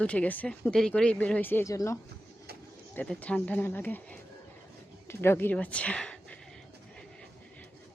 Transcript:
উঠে গেছে, দেরি করেই বের হয়েছে এই জন্য, যাতে ঠান্ডা না লাগে। ডগির বাচ্চা।